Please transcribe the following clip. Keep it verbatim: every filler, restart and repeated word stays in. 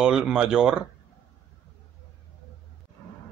Sol mayor.